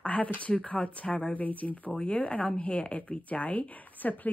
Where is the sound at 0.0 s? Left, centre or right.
Left.